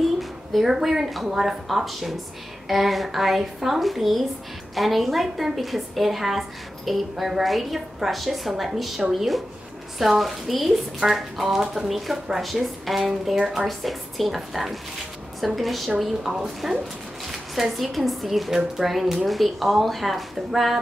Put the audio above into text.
There weren't a lot of options, and I found these and I like them because it has a variety of brushes. So let me show you. So these are all the makeup brushes and there are 16 of them. So I'm going to show you all of them. So as you can see, they're brand new. They all have the wrap.